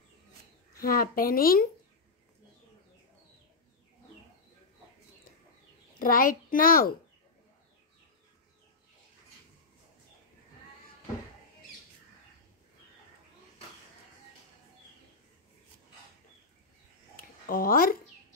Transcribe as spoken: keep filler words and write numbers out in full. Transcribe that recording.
Happening right now? Or.